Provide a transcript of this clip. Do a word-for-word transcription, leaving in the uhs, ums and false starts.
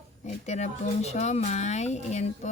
May tira pong siomay. Ayan po.